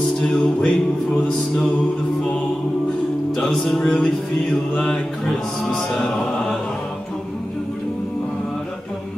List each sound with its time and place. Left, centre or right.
0.2 s music: centre
3.3 s music: centre